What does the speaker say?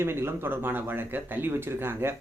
நிலம் தொடர்பான வழக்கை தள்ளி வச்சிருக்காங்க.